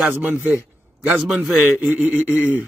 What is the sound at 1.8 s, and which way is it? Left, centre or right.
Speech, right.